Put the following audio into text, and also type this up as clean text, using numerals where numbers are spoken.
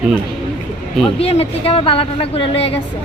বিএমের থেকে আবার বালা টালা করে লয়ে গেছে।